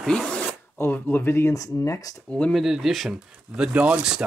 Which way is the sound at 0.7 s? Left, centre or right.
Left.